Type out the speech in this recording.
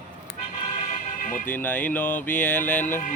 মদিনায় নবী এলেন।